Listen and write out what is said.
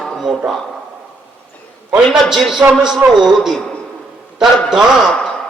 মোটা। ওইনা জিরসা মিসলু উহুদিন, তার দাঁত।